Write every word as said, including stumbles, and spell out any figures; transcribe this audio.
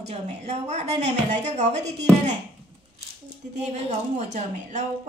Chờ mẹ lâu quá. Đây này, mẹ lấy cho gấu với Titi đây này. Titi với gấu ngồi chờ mẹ lâu quá.